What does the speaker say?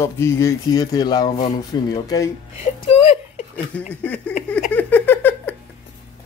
Ki rete la anvan nou fini, ok?